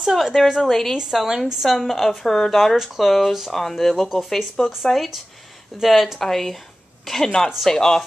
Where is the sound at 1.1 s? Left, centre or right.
Centre.